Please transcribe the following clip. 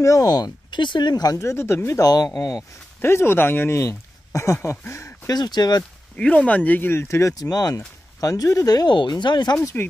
면 피슬림 간주해도 됩니다. 되죠, 당연히. 계속 제가 위로만 얘기를 드렸지만 간주해도 돼요. 인산이 30이기.